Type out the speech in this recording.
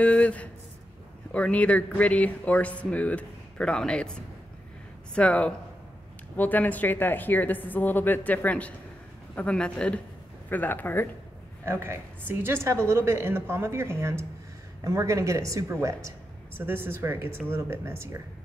Smooth or neither gritty or smooth predominates. So we'll demonstrate that here. This is a little bit different of a method for that part. Okay, so you just have a little bit in the palm of your hand, and we're gonna get it super wet. So this is where it gets a little bit messier.